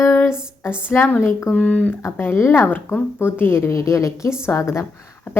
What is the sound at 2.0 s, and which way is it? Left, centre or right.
A woman's voice, left.